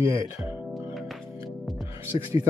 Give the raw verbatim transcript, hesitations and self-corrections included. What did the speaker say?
Eight. sixty thousand.